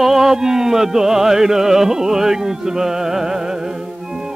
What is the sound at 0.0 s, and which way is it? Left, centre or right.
Music, centre.